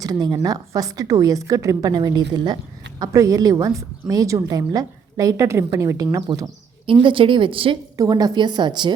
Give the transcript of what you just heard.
வச்சுருந்தீங்கன்னா ஃபஸ்ட்டு 2 இயர்ஸ்க்கு ட்ரிம் பண்ண வேண்டியதில்லை. அப்புறம் yearly once May June டைமில் லைட்டாக ட்ரிம் பண்ணி விட்டிங்கன்னா போதும். இந்த செடி வச்சு 2.5 இயர்ஸ் ஆச்சு.